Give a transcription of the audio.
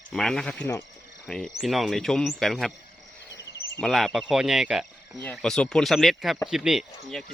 มานะครับพี่น้องให้พี่น้องในชมกันครับ มาล่าปลาคอใหญ่กะ ประสบผลสำเร็จครับคลิปนี้ เฮีย